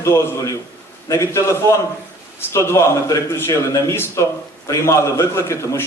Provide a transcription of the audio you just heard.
Дозволів. Навіть телефон 102 ми переключили на місто, приймали виклики, тому що.